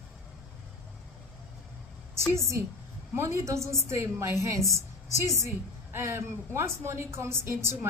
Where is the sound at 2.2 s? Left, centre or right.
Right.